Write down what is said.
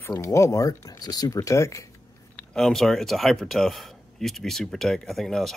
From Walmart. It's a Super Tech. I'm sorry, it's a Hypertuff. Used to be Super Tech. I think now it's